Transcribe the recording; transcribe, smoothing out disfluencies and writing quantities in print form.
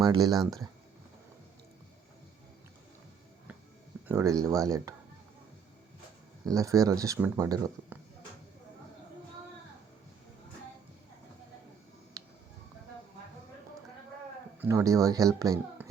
ಮಾಡಲಿಲ್ಲ ಅಂದರೆ. ನೋಡಿ, ಇಲ್ಲಿ ವಾಲೆಟ್ ಎಲ್ಲ ಫೇರ್ ಅಡ್ಜಸ್ಟ್ಮೆಂಟ್ ಮಾಡಿರೋದು. ನೋಡಿ, ಇವಾಗ ಹೆಲ್ಪ್ಲೈನ್.